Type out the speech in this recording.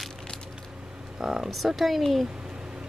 So tiny.